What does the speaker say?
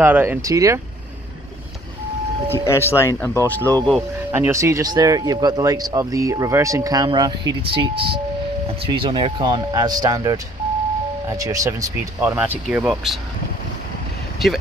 Interior with the S-Line embossed logo, and you'll see just there you've got the likes of the reversing camera, heated seats and 3-zone aircon as standard at your 7-speed automatic gearbox. If you have